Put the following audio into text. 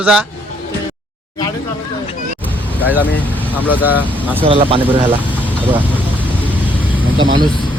तुझा. गाईज, आम्ही थांबलो आता नाश्त्याला पाणीपुरी खायला. हे बघा, नंतर माणूस.